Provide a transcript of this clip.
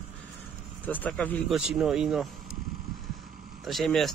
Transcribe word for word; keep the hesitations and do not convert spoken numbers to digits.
To jest taka wilgoć, ino, ino. Ta ziemia jest.